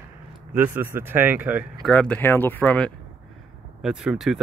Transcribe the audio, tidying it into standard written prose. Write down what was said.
This is the tank. I grabbed the handle from it. That's from